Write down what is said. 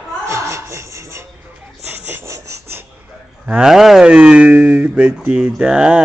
Hi, Petita.